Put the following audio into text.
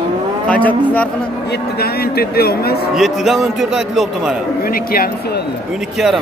Qancha biz narxini? 7dan 14 deyapmiz. 7dan 14 aytilyapti mana. 12,5 so'radilar. 12,5.